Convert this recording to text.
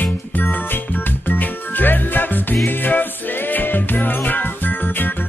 Dreadlocks be your slave now.